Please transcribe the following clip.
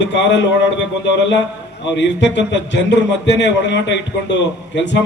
ಕಾರಲ್ಲಿ ಓಡಾಡಬೇಕು ಅಂದವರಲ್ಲ, ಅವ್ರು ಇರ್ತಕ್ಕಂಥ ಜನರ ಮಧ್ಯೆನೇ ಒಡನಾಟ ಇಟ್ಕೊಂಡು ಕೆಲಸ.